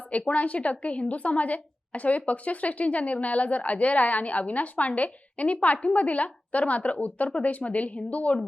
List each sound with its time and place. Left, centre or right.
0.1 s a woman's voice: left